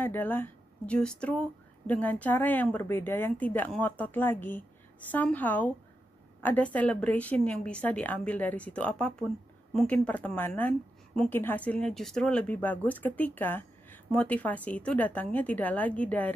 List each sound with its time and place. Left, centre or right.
0.0 s a woman's voice: centre